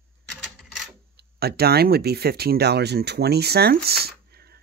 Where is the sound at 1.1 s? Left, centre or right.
Right.